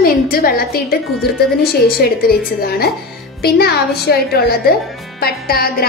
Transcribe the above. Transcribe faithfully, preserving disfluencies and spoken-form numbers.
Minute വെള്ളത്തിയിട്ട് കുതിർത്തതിന് ശേഷം എടുത്ത് വെച്ചതാണ്. പിന്നെ ആവശ്യമായിട്ടുള്ളത് പട്ട, ഗ്രാമ്പു.